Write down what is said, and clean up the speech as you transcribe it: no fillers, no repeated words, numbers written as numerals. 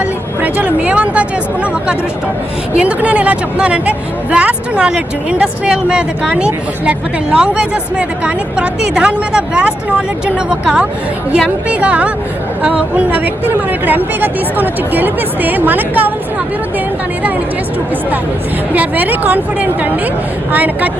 ప్రజలు మేమంతా చేసుకున్న ఒక అదృష్టం. ఎందుకు నేను ఇలా చెప్తున్నానంటే, vast knowledge industrial మీద కానీ, లేకపోతే లాంగ్వేజెస్ మీద కానీ, ప్రతి దాని మీద వ్యాస్ట్ నాలెడ్జ్ ఉన్న ఒక ఎంపీగా ఉన్న వ్యక్తిని మనం ఇక్కడ ఎంపీగా తీసుకొని వచ్చి గెలిపిస్తే మనకు కావాల్సిన అభివృద్ధి ఏంటనేది ఆయన చేసి చూపిస్తారు. We are very confident అండి. ఆయన.